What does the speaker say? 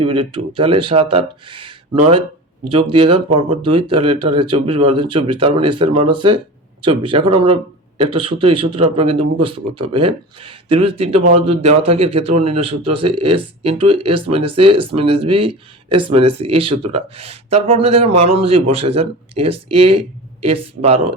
Divided 2। তাহলে 7 8 9 যোগ দিয়ে যান পরপর 2, তাহলে এটা 24, 12 2 24, তার মানে এস এর মান আছে 24। এখন আমরা একটা সূত্র, এই সূত্র আপনার কিন্তু মুখস্থ করতে হবে। হ্যাঁ, ত্রিভুজ তিনটে বাহু যদি দেওয়া থাকে, এর ক্ষেত্রফল নির্ণয় সূত্র আছে S into S minus A S minus B S minus C, এই সূত্রটা। তারপর আপনি দেখেন মান অনুযায়ী বসে যান, S A S 12।